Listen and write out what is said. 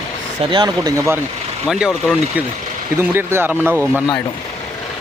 சரியான கூட்டம். இங்கே பாருங்கள், வண்டி அவ்வளோ தொலைவு நிற்கிது. இது முடியறதுக்கு அரை மணி நேரம், ஒரு மணி நேரம் ஆகிடும்.